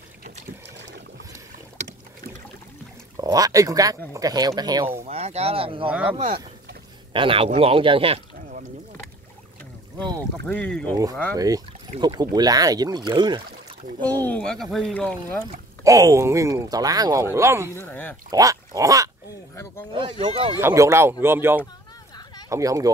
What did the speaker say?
Ủa, ê con cá, cá heo, cá heo. Má cá là ngon lắm á. Cá nào cũng ngon hết trơn ha. Ô, cà phi ngon lắm. Khúc bụi lá này dính mới dữ nè. Ô, má cà phi ngon lắm. Ô, nguyên tàu lá ngon lắm. Ủa, ủa. Hai ba con luôn. Không vuột đâu, gom vô. Không vô, không vuột.